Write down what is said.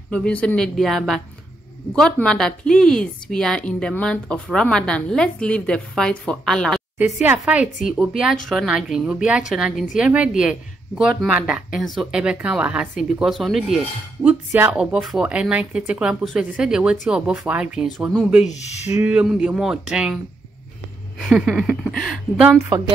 Na obi nso ne deɛ aba. Godmother, please, we are in the month of Ramadan. Let's leave the fight for Allah. Sesi a fight yi, obi atwerɛ n'adwene, obi akyerɛ n'adwene, nti yɛhwɛ deɛ Godmother nso ɛbɛka wɔ ha se, because ɔno deɛ wotia ɔbɔfoɔ ɛnan kete koraa mpo so, ɛte sɛ deɛ watia ɔbɔfoɔ adwene so, ɔno wobɛyie mu deɛ mu ɔden. Don't forget.